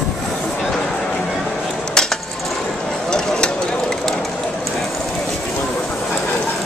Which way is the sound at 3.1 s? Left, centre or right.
Centre.